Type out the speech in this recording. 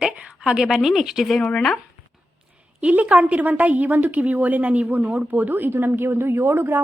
ಹಾಗೆ ಬನ್ನಿ, next design ನೋಡೋಣ. ಇಲ್ಲಿ ಕಾಣ್ತಿರುವಂಥ ಈ ಒಂದು ಕಿವಿ ಓಲೆನ ನೀವು ನೋಡ್ಬೋದು. ಇದು ನಮಗೆ ಒಂದು 7 ಗ್ರಾಮ್.